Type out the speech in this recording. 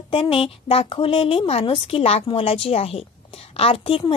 त्यांनी दाखवलेली माणुसकी लाखमोलाची आहे. आर्थिक.